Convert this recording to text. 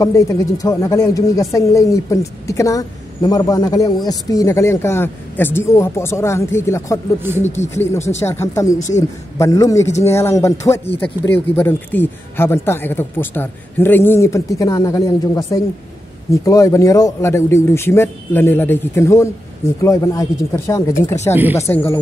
Kam dei tang ka jingthoh, na ka liang jong ngi ka seng lei ngi pynthikna, namar ba na ka liang u SP, na ka liang ka SDO hapoh Sohra hangthie ki la khot lut ïa kine ki khlieh nongsynshar khamtam ïa u Syiem ban lum ïa ki jingïalang ban thwet ïa kita ki briew kiba don kti ha ban tah ïa kata ka poster. Hynrei ngi pynthikna na ka liang jong ka seng, ngi kloi ban ïaroh lada u dei u riew shimet lane lada ki kynhun, ngi kloi ban ai ka jingkyrshan, ka jingkyrshan jong ka seng ka long.